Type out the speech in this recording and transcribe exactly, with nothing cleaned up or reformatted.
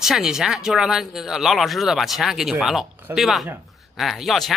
欠你钱就让他老老实实的把钱给你还了，对吧？哎，要钱。